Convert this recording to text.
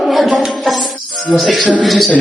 Mas excited siya.